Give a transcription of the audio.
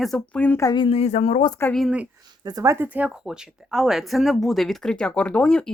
Зупинка війни, заморозка війни. Називайте це як хочете. Але це не буде відкриття кордонів і